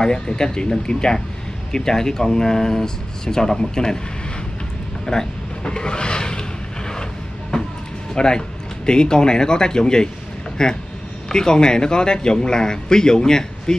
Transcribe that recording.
Thì các anh chị nên kiểm tra cái con sensor đọc mực chỗ này, ở đây. Thì cái con này nó có tác dụng gì ha? Cái con này nó có tác dụng là ví dụ nha, ví